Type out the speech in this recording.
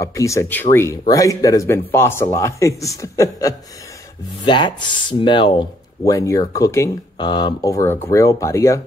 A piece of tree, right? That has been fossilized. That smell when you're cooking over a grill, parrilla.